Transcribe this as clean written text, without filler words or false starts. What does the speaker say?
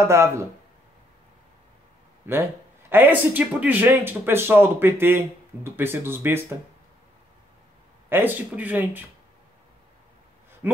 D'Ávila. Né? É esse tipo de gente do pessoal do PT, do PC dos Besta. É esse tipo de gente.